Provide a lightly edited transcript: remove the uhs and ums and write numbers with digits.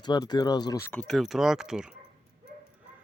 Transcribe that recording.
Четвертий раз розкотив трактор.